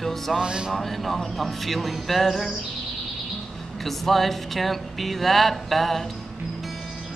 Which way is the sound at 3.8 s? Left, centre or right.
Centre.